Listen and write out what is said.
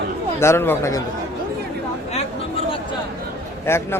দারুণ বকনা কিন্তু। এক।